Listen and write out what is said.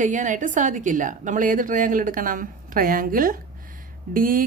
ചെയ്യാനായിട്ട് സാധിക്കില്ല. നമ്മൾ ഏത് ട്രയാങ്കിൾ എടുക്കണം? ട്രയാങ്കിൾ.